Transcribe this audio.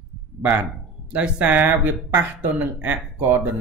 បាទដោយសារវាប៉ះទៅនឹងអកដ